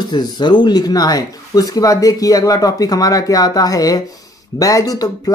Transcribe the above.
जरूर लिखना है। उसके बाद देखिए अगला टॉपिक हमारा क्या आता है, वैद्युत।